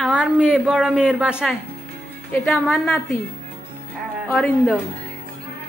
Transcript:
আমার মেয়ে, বড় মেয়ের বাসায়। এটা আমার নাতি অরিন্দম।